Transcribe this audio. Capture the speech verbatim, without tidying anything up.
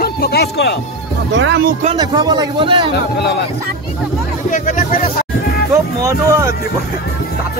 Focus কৰা। দৰা মুখখন দেখুৱাব লাগিব দেই। চব মইতো।